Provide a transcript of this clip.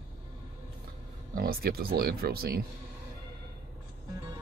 I'm going to skip this little intro scene.